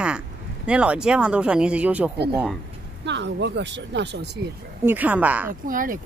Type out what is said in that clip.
看，那老街坊都说你是优秀护工。那我可是那首屈一指。你看吧。在公园里。